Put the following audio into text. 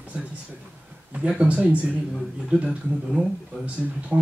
Satisfaite. Il y a comme ça une série, il y a deux dates que nous donnons, celle du 30.